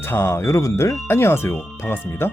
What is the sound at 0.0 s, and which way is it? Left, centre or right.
Speech, left.